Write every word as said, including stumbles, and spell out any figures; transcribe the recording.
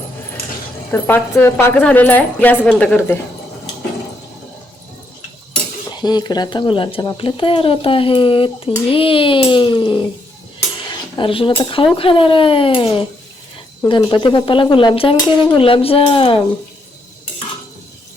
तर पाक पाक झालेला आहे, गॅस बंद करते. हे इकडं आता गुलाबजाम आपले तयार होत आहेत. ये अर्जुन आता खाऊ खाणार आहे. गणपती बाप्पाला गुलाबजाम केले, गुलाबजाम.